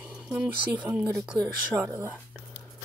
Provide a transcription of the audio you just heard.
Let me see if I can get a clear shot of that.